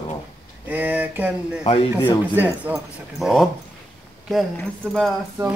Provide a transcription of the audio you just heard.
كان هاي ايديه ورجليه. كسر كزاز. كسر كزاز. بعض؟ كان هسه بقى هسه.